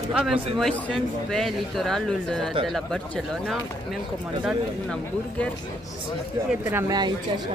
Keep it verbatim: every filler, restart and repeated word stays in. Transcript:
Oameni frumoși, sunt pe litoralul de la Barcelona. Mi-am comandat un hamburger. Prietena mea aici așa.